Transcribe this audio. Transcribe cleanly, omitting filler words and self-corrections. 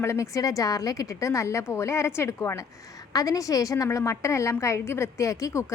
നമ്മൾ മിക്സിയുടെ ജാറിലേക്ക് ഇട്ടിട്ട് നല്ലപോലെ അരച്ചെടുക്കുവാണ്. അതിനുശേഷം നമ്മൾ മട്ടനെല്ലാം കഴുകി വൃത്തിയാക്കി.